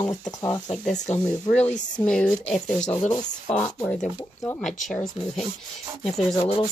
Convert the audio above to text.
With the cloth like this, it'll move really smooth. If there's a little spot where the, oh, my chair's moving. If there's a little